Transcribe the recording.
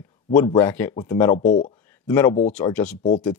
wood bracket with the metal bolt. The metal bolts are just bolted.